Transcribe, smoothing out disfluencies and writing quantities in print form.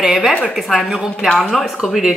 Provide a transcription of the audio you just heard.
Breve, perché sarà il mio compleanno e scoprirete.